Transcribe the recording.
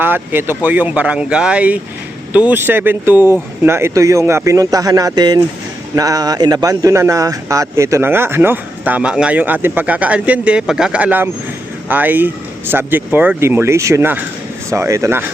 At ito po yung barangay 272 na ito yung pinuntahan natin na inabandona na, at ito na nga, no? Tama nga yung ating pagkakaintindi, pagkakaalam ay subject for demolition na. So ito na.